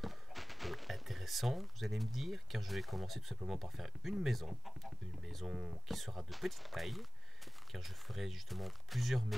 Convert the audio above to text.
Intéressant, vous allez me dire, car je vais commencer tout simplement par faire une maison qui sera de petite taille, car je ferai justement plusieurs maisons.